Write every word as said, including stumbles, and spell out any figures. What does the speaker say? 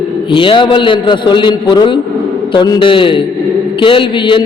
ஏவல் என்ற சொல்லின் பொருள் தொண்டு. கேள்வி எண்.